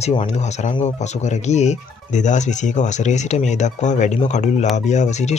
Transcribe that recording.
වනිඳු හසරංගව පසු කර ගියේ 2021 වසරේ සිට මේ දක්වා වැඩිම කඩුළු ලාභියාව සිටි.